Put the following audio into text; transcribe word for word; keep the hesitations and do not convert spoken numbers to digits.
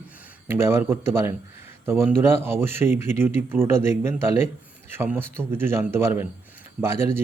ব্যবহার করতে পারেন। তো বন্ধুরা, অবশ্যই এই ভিডিওটি পুরোটা দেখবেন, তাহলে সমস্ত কিছু জানতে পারবেন। বাজারে যে।